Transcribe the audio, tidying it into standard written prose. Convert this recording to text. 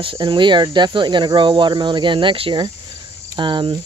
And we are definitely going to grow a watermelon again next year.